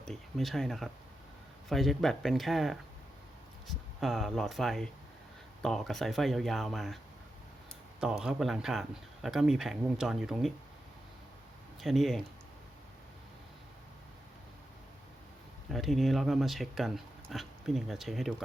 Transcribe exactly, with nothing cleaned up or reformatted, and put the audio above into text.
ติไม่ใช่นะครับ ไฟเช็คแบตเป็นแค่ หลอดไฟ ต่อกับสายไฟยาวๆมา ต่อเข้ากับรางถ่าน แล้วก็มีแผงวงจรอยู่ตรงนี้ แค่นี้เอง แล้วทีนี้เราก็มาเช็คกัน อ่ะ พี่หนึ่งจะเช็คให้ดูก่อน